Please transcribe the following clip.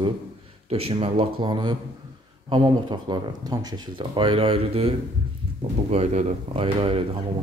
Döşəmə laklanıb. Hamam otaqları tam şəkildə ayrı-ayrıdır. Bu qaydada ayrı-ayrıdır hamam.